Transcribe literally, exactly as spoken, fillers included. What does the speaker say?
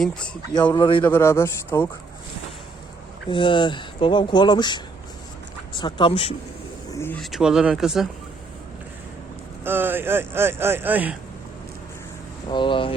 Hint yavrularıyla beraber tavuk. Ee, babam kovalamış. Saklanmış çuvalların arkasına. Ay ay ay ay ay. Allah.